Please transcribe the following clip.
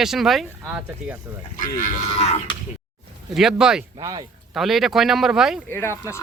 আসেন ভাই। আচ্ছা ঠিক আছে ভাই। ঠিক আছে। রিয়াদ ভাই, ভাই তাহলে এটা কয় নাম্বার ভাই? এটা আপনার।